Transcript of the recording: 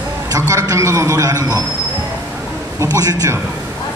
젓가락 장단으로 노래하는 거 못 보셨죠?